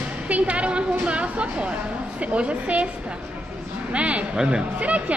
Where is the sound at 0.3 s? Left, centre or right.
Right.